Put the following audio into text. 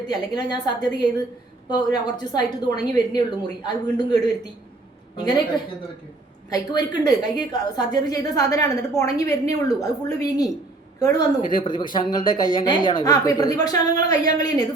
അല്ലെങ്കിൽ ഞാൻ സർജറി ചെയ്ത് ഇപ്പോൾ കുറച്ച് ദിവസമായിട്ട് ഇത് ഉണങ്ങി വരുന്നേ ഉള്ളൂ മുറി, അത് വീണ്ടും കേടുവരുത്തി. ഇങ്ങനെയൊക്കെ കൈക്ക് പരിക്കുണ്ട്, കൈക്ക് സർജറി ചെയ്ത സാധനമാണ്, എന്നിട്ട് ഇപ്പൊ ഉണങ്ങി വരുന്നേ ഉള്ളൂ, അത് ഫുള്ള് വീങ്ങി കേട് വന്നു. ഇത് പ്രതിപക്ഷാംഗങ്ങളുടെ കയ്യാങ്കളിയാണോ? പ്രതിപക്ഷാംഗങ്ങളെ കയ്യാങ്കളി തന്നെ. ഇത്.